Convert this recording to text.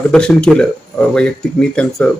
मार्गदर्शन केलं. वैयक्तिक मी त्यांचं.